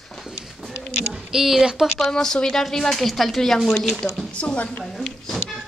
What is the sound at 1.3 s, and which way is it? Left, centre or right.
Speech, centre.